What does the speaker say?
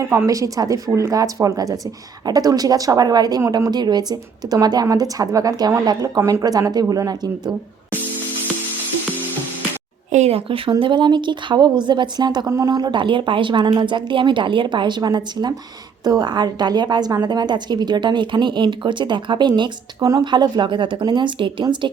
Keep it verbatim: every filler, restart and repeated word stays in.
কম বেশি ছাদে ফুল গাছ, ফল গাছ আছে, একটা তুলসী গাছ সবার বাড়িতেই মোটামুটি রয়েছে। তো তোমাদের আমাদের ছাদ বাগান কেমন লাগলো কমেন্ট করে জানাতে ভুলো না কিন্তু। এই দেখো, সন্ধেবেলা আমি কি খাবো বুঝতে পারছি না, তখন মনে হলো ডালিয়ার পায়েস বানানো যাক, দিয়ে আমি ডালিয়ার পায়েস বানাচ্ছিলাম। তো আর ডালিয়ার পায়েস বানাতে বানাতে আজকে ভিডিওটা আমি এখানেই এন্ড করছি। দেখা হবে নেক্সট কোনো ভালো ভ্লগে, ততক্ষণের জন্য stay tune, stay.